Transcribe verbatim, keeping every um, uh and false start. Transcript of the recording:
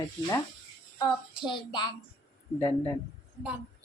అవుతుందా? Okay, done. Done done. Done.